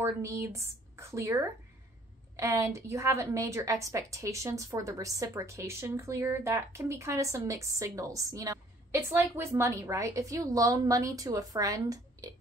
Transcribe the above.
Needs clear and you haven't made your expectations for the reciprocation clear, that can be kind of some mixed signals, you know? It's like with money, right? If you loan money to a friend,